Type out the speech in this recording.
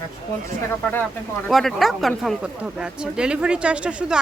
150 টাকা পাঠায় আপনাকে অর্ডারটা কনফার্ম করতে হবে। আচ্ছা, ডেলিভারি চার্জটা শুধু।